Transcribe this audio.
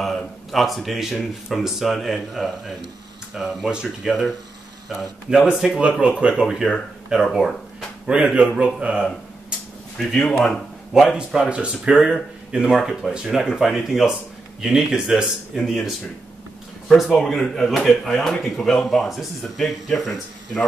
Oxidation from the sun and moisture together. Now let's take a look real quick over here at our board. We're going to do a real review on why these products are superior in the marketplace. You're not going to find anything else unique as this in the industry. First of all, we're going to look at ionic and covalent bonds. This is a big difference in our